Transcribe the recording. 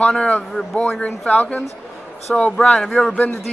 Punter of your Bowling Green Falcons. So, Brian, have you ever been to